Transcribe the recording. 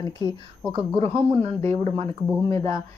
ఒక గృహమును దేవుడు మనకు భూమి మీద.